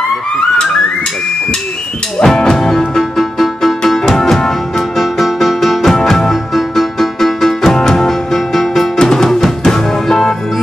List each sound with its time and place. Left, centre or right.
0.4 s music: centre
2.2 s music: centre